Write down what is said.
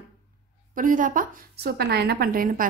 புரிஞ்சுதாப்பா? So இப்போ நான் என்ன பண்ணுறேன்னு பாருங்க.